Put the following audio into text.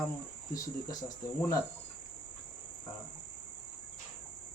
दिसू दे कसं असतं उन्हात. हा.